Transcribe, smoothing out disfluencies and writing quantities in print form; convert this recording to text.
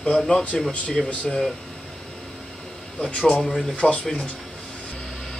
But not too much to give us a trauma in the crosswind.